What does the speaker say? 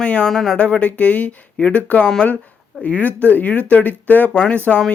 நடவடிக்கை எடுக்காமல் இழுத்தடித்த பழனிசாமி.